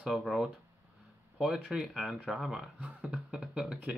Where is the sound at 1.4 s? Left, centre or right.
Centre.